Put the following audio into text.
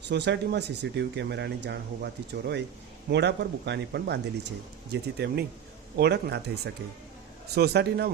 સોસાયટીમાં સીસીટીવી કેમેરાની જાણ હોવાથી ચોરોએ મોઢા પર બુકાની પણ બાંધેલી છે, જેથી તેમની ઓળખ ના થઈ શકે. સોસાયટીના